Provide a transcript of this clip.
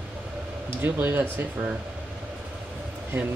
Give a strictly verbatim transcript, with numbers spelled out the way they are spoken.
I do believe that's it for him.